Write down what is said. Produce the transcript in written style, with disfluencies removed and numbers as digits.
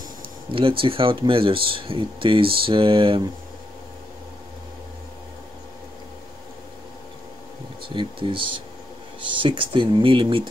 Let's see how it measures. It is 16 mm.